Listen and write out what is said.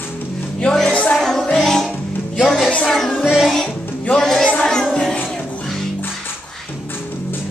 Yo le saludé, yo le saludé, yo le saludé.